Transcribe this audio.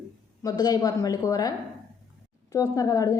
ముద్దగా అయిపోతుంది మళ్ళీ కూర. చూస్తున్నారు కదా అడుగు.